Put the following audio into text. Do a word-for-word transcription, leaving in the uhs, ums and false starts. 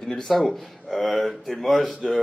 Guinée-Bissau, euh, Témoche de